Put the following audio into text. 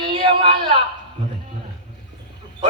ಮಲ್ಲ.